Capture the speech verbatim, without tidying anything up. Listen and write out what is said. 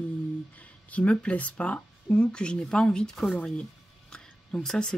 Qui me plaisent pas ou que je n'ai pas envie de colorier. Donc ça, c'est